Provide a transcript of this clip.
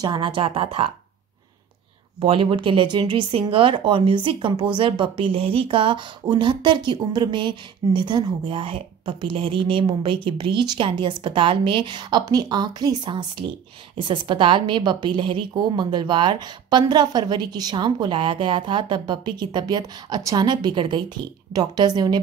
जाना जाता था। बॉलीवुड के लेजेंडरी सिंगर और म्यूजिक कंपोजर बप्पी लहरी का 69 की उम्र में निधन हो गया है। बप्पी लहरी ने मुंबई के ब्रीच कैंडी अस्पताल में अपनी आखिरी सांस ली। इस अस्पताल में बप्पी लहरी को मंगलवार 15 फरवरी की शाम को लाया गया था। तब बप्पी की तबीयत अचानक बिगड़ गई थी। डॉक्टर्स ने उन्हें